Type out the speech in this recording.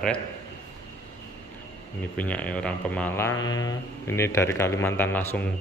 Red. Ini punya orang Pemalang. Ini dari Kalimantan langsung.